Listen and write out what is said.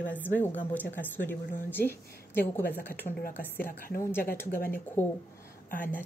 Bazibwe ogamba otya Kasuli bulungi. Njaga okwebaza Katonda olw'akaseera kano, njaga tugabaneko.